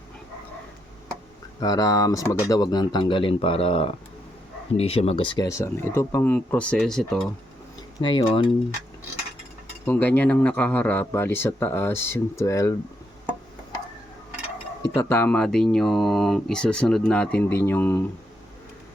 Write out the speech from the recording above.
Para mas maganda, wag nang tanggalin para hindi siya magasgasan. Ito pang proseso ito. Ngayon, kung ganyan ang nakaharap, bali sa taas yung 12, itatama din yung isusunod natin din yung.